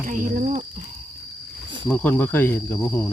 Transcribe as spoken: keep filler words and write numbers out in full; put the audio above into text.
ไข่เห็ดละโงก บางคนบ่เคยเห็นกับบ่ฮู้